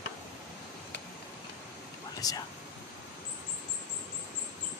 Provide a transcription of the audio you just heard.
What is that?